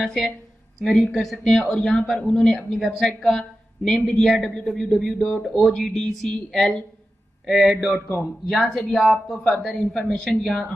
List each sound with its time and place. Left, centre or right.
0.0 s a woman's voice: centre